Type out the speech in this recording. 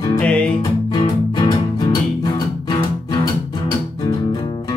A, E.